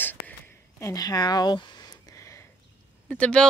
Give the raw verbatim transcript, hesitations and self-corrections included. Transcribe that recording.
And how the development.